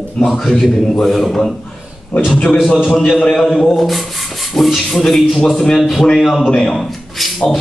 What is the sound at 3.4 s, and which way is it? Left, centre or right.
Speech, left.